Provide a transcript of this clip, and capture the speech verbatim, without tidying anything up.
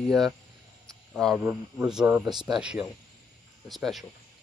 Uh, Re- Reserve Especial. Especial.